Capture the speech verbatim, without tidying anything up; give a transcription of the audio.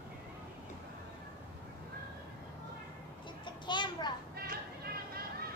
Get the camera.